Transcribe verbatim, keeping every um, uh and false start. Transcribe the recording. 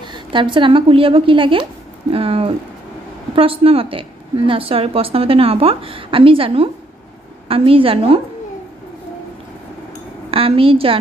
তাৰপিছত আমাক উলিয়াব কি লাগে? প্ৰশ্নমতে, চৰি, প্ৰশ্নমতে নহ'ব, আমি জানো আমি জানো আমি জানো।